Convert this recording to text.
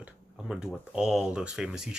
I'm gonna do what all those famous YouTubers.